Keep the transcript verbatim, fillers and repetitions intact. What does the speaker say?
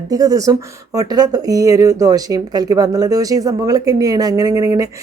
അധിക ദിവസവും ഓട്ടട ഈ ഒരു ദോശയും കലക്കി പറഞ്ഞുള്ള ദോശയും സംഭവങ്ങളൊക്കെ തന്നെയാണ്. അങ്ങനെ അങ്ങനെ ഇങ്ങനെ.